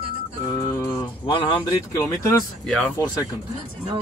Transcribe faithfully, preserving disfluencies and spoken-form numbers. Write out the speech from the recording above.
Uh, one hundred kilometers. Yeah. Four seconds. No.